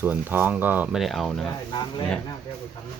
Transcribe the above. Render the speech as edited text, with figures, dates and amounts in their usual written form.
ส่วนท้องก็ไม่ได้เอานะครับ น้ำแรกนะเดี๋ยวไปทำ